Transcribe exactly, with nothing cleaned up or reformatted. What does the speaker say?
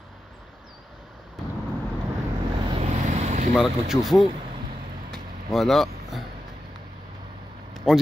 كيما راكم تشوفوا، voilà.